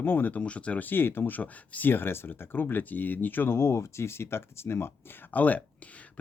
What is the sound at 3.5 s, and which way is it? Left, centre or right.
Speech, left.